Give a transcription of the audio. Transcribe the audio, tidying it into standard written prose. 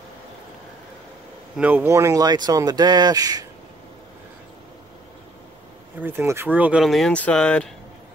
No warning lights on the dash. Everything looks real good on the inside.